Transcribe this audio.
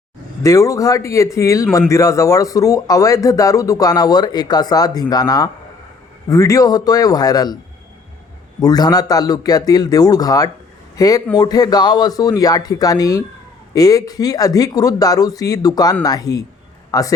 देऊळघाट येथील मंदिराजवळ सुरू अवैध दारू दुकानावर एकाचा धिंगाणा, व्हिडिओ होतोय व्हायरल. बुलढाणा तालुक्यातील देऊळघाट हे एक मोठे गाव असून या ठिकाणी एकही अधिकृत दारूची दुकान नाही असे.